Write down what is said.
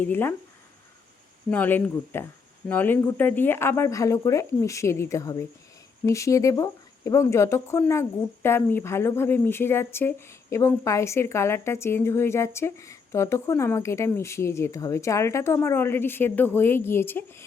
দিলাম নলেন গুড়টা। নলেন গুড়টা দিয়ে আবার ভালো করে মিশিয়ে দিতে হবে। মিশিয়ে দেব এবং যতক্ষণ না গুড়টা ভালোভাবে মিশে যাচ্ছে এবং পায়েসের কালারটা চেঞ্জ হয়ে যাচ্ছে ততক্ষণ আমাকে এটা মিশিয়ে যেতে হবে। চালটা তো আমার অলরেডি সেদ্ধ হয়ে গিয়েছে।